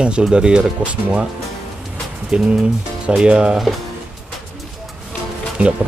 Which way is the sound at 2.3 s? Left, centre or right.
Centre.